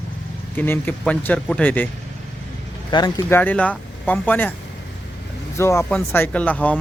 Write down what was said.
की नेमके पंक्चर कुठे येते, कारण की गाडीला पंपाने जो आपण सायकलला हवा.